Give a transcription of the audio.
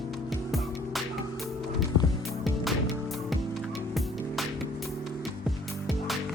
(no speech)